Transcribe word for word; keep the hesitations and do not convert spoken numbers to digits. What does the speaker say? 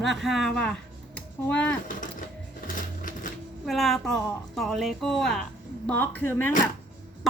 ราคาว่ะ เพราะว่า เวลาต่อต่อเลโก้อะบล็อกคือแม่งแบบ